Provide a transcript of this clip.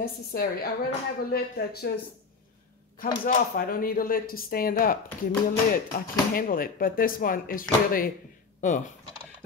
Necessary. I'd rather have a lid that just comes off. I don't need a lid to stand up. Give me a lid. I can handle it. But this one is really, ugh.